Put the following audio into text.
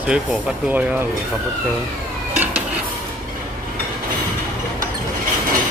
水果较多遐有差不多。